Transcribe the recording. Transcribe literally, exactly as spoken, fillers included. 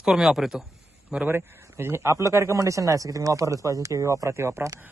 Score मी वापरतो, बरोबर आहे. म्हणजे आपलं काय रिकमेंडेशन नाही असं की तुम्ही वापरलंच पाहिजे की हे वापरा, ते वापरा.